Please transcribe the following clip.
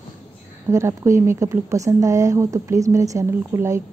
अगर आपको ये मेकअप लुक पसंद आया हो तो प्लीज़ मेरे चैनल को लाइक।